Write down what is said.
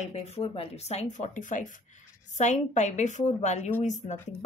Pi by 4 value, sine 45, sine pi by 4 value is nothing.